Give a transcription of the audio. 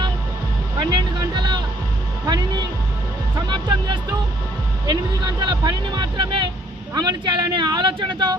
12 గంటల పనిని సమాప్తం చేస్తూ 8 గంటల పనిని మాత్రమే అమలు చేయాలనే ఆలోచనతో.